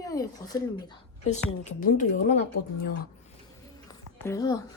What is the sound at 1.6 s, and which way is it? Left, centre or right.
Speech, left.